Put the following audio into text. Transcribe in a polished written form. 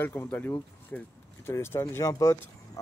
Comment allez-vous? J'ai un pote.